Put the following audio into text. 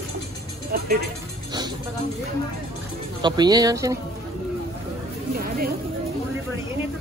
Topinya yang sini. Enggak ada ya. Beli ini tuh.